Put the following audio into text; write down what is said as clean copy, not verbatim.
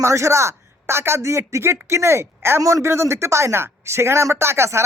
মানুষেরা টাকা দিয়ে টিকিট কিনে এমন বিনোদন দেখতে পায় না, সেখানে আমরা টাকা ছাড়া।